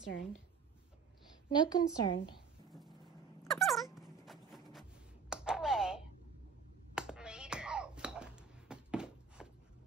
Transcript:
Concerned. No concerned. Play. Later.